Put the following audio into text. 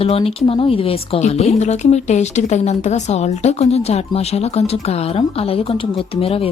అందులోనికి మనం ఇది వేసుకోవాలి. ఇప్పుడు ఇందులోకి మీ టేస్ట్ కి తగినంతగా సాల్ట్, కొంచెం చాట్ మసాలా, కొంచెం కారం, అలాగే కొంచెం కొత్తిమీర.